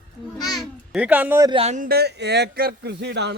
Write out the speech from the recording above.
ഈ കാണുന്നത് 2 ഏക്കർ കൃഷിയിടാണ്.